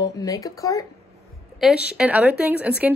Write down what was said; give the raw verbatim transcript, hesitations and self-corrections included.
Makeup cart-ish and other things and skin.